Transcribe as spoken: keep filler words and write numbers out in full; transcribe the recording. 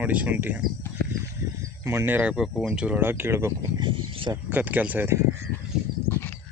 ನೋಡಿ ಶುಂಠಿ ಮಣ್ಣೀರು ಹಾಕಬೇಕು, ಒಂಚೂರು ಒಳಗೆ ಕೀಳಬೇಕು, ಸಖತ್ ಕೆಲಸ ಇದೆ.